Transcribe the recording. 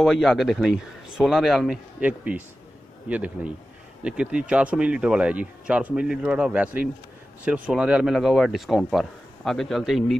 भाई आगे देख लें, 16 रियाल में एक पीस, ये देख लें, ये कितनी 400 मिलीलीटर वाला है जी, 400 मिलीलीटर वाला वैसलीन सिर्फ 16 रियाल में लगा हुआ है डिस्काउंट पर। आगे चलते हैं।